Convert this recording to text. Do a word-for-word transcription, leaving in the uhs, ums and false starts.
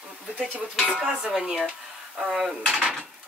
Вот эти вот высказывания, э,